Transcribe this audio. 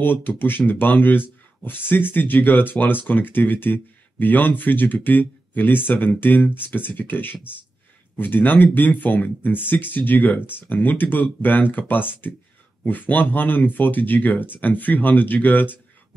Forward to pushing the boundaries of 60 GHz wireless connectivity beyond 3GPP Release 17 specifications. With dynamic beamforming in 60 GHz and multiple band capacity with 140 GHz and 300 GHz,